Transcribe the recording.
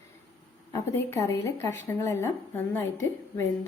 അപ്പോൾ ഈ കറിയിലെ കഷ്ണങ്ങളെല്ലാം നന്നായിട്ട് വെന്ത്.